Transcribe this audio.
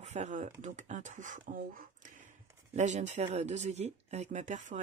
Pour faire donc un trou en haut. Là, je viens de faire deux œillets avec ma perforatrice.